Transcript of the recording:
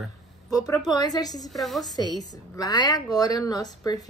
Vou propor um exercício pra vocês. Vai agora no nosso perfil.